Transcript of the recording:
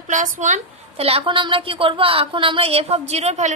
Plus one. তাহলে এখন আমরা কি করব? এখন আমরা এফ অফ জিরোর ভ্যালু।